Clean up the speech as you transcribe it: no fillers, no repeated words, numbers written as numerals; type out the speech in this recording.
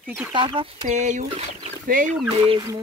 Que tava feio, feio mesmo.